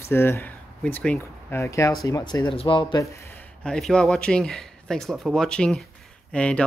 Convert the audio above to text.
The windscreen cowl, so you might see that as well. But if you are watching, thanks a lot for watching, and